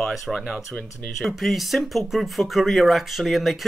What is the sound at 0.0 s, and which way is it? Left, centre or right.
Speech, centre.